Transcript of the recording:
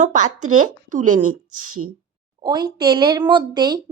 পাত্রে তুলে নিচ্ছি। ওই তেলের মধ্যেই।